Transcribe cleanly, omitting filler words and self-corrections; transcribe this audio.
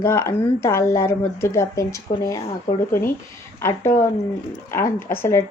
అంత అల్లారు ముద్దుగా పెంచుకునే ఆ కొడుకుని అసలు.